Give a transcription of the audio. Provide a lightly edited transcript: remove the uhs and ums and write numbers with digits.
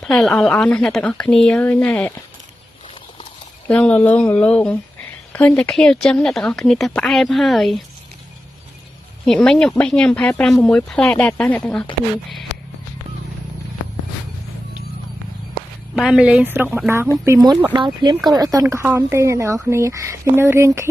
ផ្លែល្អល្អណាស់អ្នកទាំងអស់គ្នាអើយណែឡងលលងលលងឃើញតែខៀវចឹងអ្នកទាំងអស់គ្នាតែផ្អែមហើយនេះមិញខ្ញុំបេះញ៉ាំប្រហែល5 6ផ្លែដែរតាអ្នកទាំងអស់គ្នាបានមកលេងស្រុកម្ដងពីមុនមកដល់ភ្លាមក្រូចអត់ទាន់ក្រហមទេអ្នកទាំងអស់គ្នាវានៅរាង។